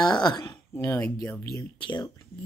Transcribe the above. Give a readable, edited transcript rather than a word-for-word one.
Oh, I love you too.